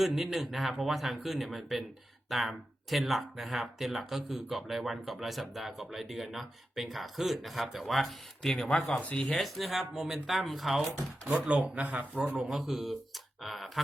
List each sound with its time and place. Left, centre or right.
0.0 s speech: centre
8.5 s speech: centre
9.0 s speech: left
9.3 s speech: centre
11.3 s speech: right
12.4 s speech: centre